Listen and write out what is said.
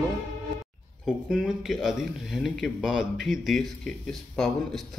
हुकूमत के अधीन रहने के बाद भी देश के इस पावन स्थल।